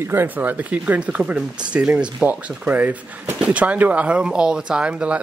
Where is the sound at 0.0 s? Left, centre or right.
Right.